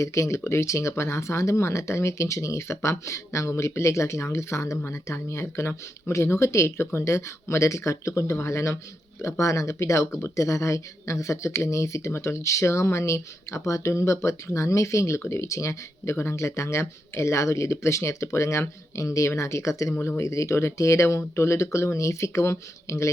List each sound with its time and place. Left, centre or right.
0.0 s speech: left